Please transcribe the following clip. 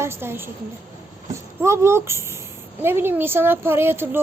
De aynı şekilde. Roblox ne bileyim, insanlar para yatırdı.